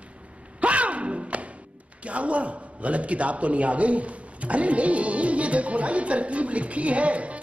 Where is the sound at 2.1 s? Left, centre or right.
Right.